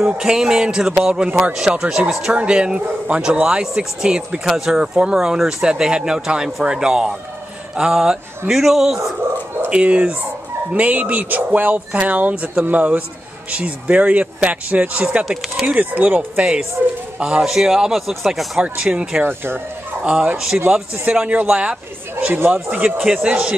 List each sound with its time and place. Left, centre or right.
0.2 s speech: centre
9.7 s speech: centre
15.2 s speech: centre
15.6 s speech: right
17.4 s speech: centre
18.6 s speech: centre
19.2 s speech: right
20.5 s speech: centre
22.2 s speech: right
22.5 s speech: right